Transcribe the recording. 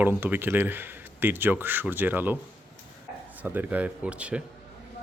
পড়ন্ত বিকেলের তির্যক সূর্যের আলো ছাদের গায়ে পড়ছে।